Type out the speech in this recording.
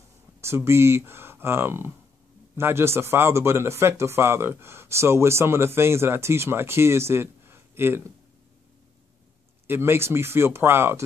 To be not just a father, but an effective father. So with some of the things that I teach my kids, it makes me feel proud to